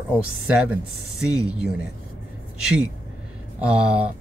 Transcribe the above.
407C unit, cheap.